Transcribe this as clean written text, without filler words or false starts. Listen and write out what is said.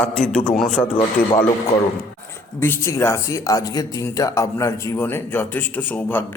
রাত্রি 2:59 গতে বালককরণ। বৃশ্চিক রাশি, আজকের দিনটা আপনার জীবনে যথেষ্ট সৌভাগ্য।